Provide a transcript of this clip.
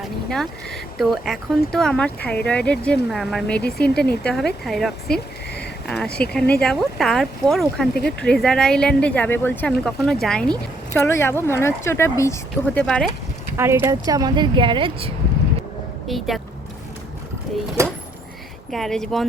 জানি না। তো এখন তো আমার থাইরয়েডের যে আমার মেডিসিনটা নিতে হবে, থাইরক্সিন, সেখানে যাব। তারপর ওখান থেকে ট্রেজার আইল্যান্ডে যাবে বলছে, আমি কখনো যাইনি, চলো যাব। মনে হচ্ছে ওটা বিচ হতে পারে। আর এটা হচ্ছে আমাদের গ্যারেজ, এই দেখো, এই যে গ্যারেজ বন্ধ।